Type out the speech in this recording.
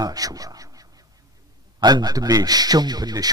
हुआ। अंत में शुंभ।